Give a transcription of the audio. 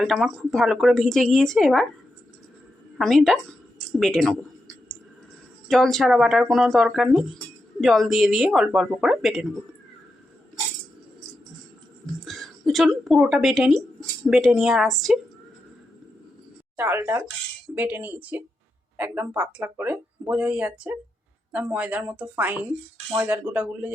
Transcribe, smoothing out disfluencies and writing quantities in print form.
এটা আমার খুব ভালো করে ভিজে গিয়েছে। এবার আমি এটা বেটে নেব। জল ছাড়া বাটার কোনো দরকার নেই, জল দিয়ে দিয়ে অল্প অল্প করে বেটে নেব। তো চলুন পুরোটা বেটে নিই, বেটে নিয়ে আর আসছি। চাল ডাল বেটে নিয়েছি একদম পাতলা করে, বোঝাই যাচ্ছে না ময়দার মতো ফাইন, ময়দার গোটাগুলো।